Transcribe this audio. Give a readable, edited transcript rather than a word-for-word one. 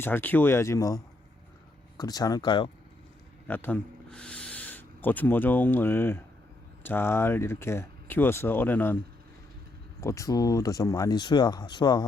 잘 키워야지 뭐 그렇지 않을까요? 여하튼 고추 모종을 잘 이렇게 키워서 올해는 고추도 좀 많이 수확.